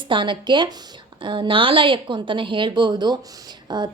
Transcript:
ಸ್ಥಾನಕ್ಕೆ ನಾಲಾಯಕ್ಕು ಅಂತಲೇ ಹೇಳ್ಬೋದು.